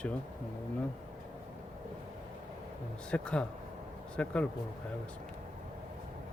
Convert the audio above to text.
오늘은 색깔을 보러 가야겠습니다.